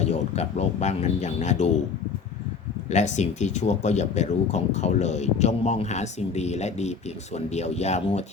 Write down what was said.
โยชน์กับโลกบ้างนั้นอย่างน่าดู และสิ่งที่ชั่วก็อย่าไปรู้ของเขาเลย จงมองหาสิ่งดีและดีเพียงส่วนเดียวอย่ามัว